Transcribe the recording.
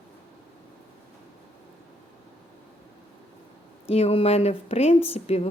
І у мене, в принципі,